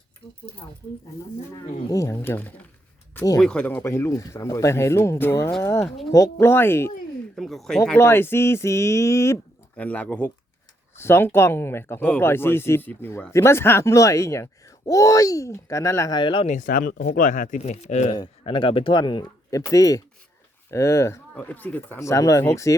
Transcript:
ผู้เฒ่าคุยกันเนาะ อีหยังเจ้านี่อีหยัง โอ้ย ข่อยต้องเอาไปให้ลุง 300 ไปให้ลุงตัว 600 มันก็ค่อย 640 นั่นล่ะก็หก สองกล่องแหมก็ 640 นี่หว่า สิมา 300 อีหยัง โอ้ย กันนั่นล่ะให้เรานี่ 650 นี่ เออ อันนั้นก็เอาไปทอน FC เออ เอา FC ก็ 360